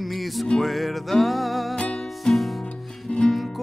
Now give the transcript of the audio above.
Mis cuerdas.